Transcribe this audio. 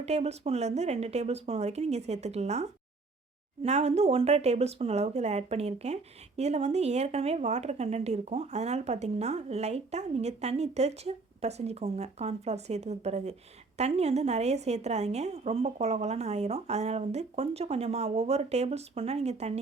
Table ஸ்பூன்லேருந்து 2 table spoon வரைக்கும் நீங்கள் சேர்த்துக்கலாம். நான் வந்து 1.5 டேபிள் ஸ்பூன் அளவுக்கு இதில் ஆட் பண்ணியிருக்கேன். இதில் வந்து ஏற்கனவே வாட்டர் கண்டென்ட் இருக்கும். அதனால் பார்த்திங்கன்னா லைட்டாக நீங்கள் தண்ணி தெளித்து பிசைஞ்சிக்கோங்க. கார்ன்ஃப்ளவர் சேர்த்ததுக்கு பிறகு தண்ணி வந்து நிறைய சேர்த்துறாதீங்க, ரொம்ப கொல கொலன்னு ஆயிரும். அதனால் வந்து கொஞ்சம் கொஞ்சமாக ஒவ்வொரு டேபிள் ஸ்பூனாக நீங்கள் தண்ணி.